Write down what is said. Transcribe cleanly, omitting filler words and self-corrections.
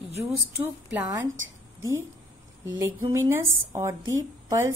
Used to plant the leguminous or the pulse.